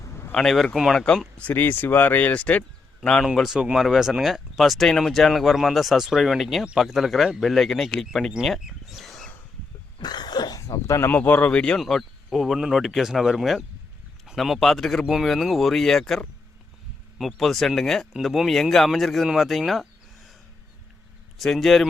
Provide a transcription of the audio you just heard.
அனைவருக்கும் வணக்கம். Sri Siva real estate. நான் உங்கள் சிவகுமார் பேசுகிறேங்க. ஃபஸ்ட் டைம் நம்ம சேனலுக்கு வரமா இருந்தால் சப்ஸ்கிரைப் பண்ணிக்கங்க. பக்கத்தில் இருக்கிற பெல் ஐக்கனை கிளிக் பண்ணிக்கங்க. அப்போ தான் நம்ம போடுற வீடியோ ஒவ்வொன்றும் நோட்டிஃபிகேஷனாக வருங்க. நம்ம பார்த்துட்டு இருக்கிற பூமி வந்துங்க 1 ஏக்கர் 30 சென்ட்டுங்க. இந்த பூமி எங்கே அமைஞ்சிருக்குதுன்னு பார்த்தீங்கன்னா செஞ்சேரி.